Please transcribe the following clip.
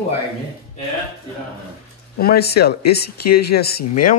O ar, né? É, tira. Ô Marcelo, esse queijo é assim mesmo?